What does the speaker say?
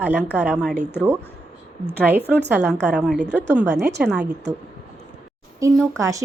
ಅಲಂಕಾರ ಮಾಡಿದರು, dry fruits ಅಲಂಕಾರ ಮಾಡಿದರು, ತುಂಬಾ ಚೆನ್ನಾಗಿತ್ತು. ಇನ್ನು ಕಾಶಿ.